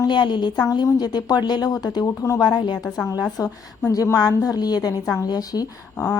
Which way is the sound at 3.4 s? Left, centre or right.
Left.